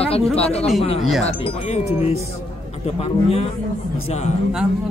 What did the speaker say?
Kan burung kan ini. Iya. Pokoknya yang jenis ada paruhnya bisa. Nah,